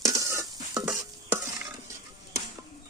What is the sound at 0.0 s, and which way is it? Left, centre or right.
Stir, centre.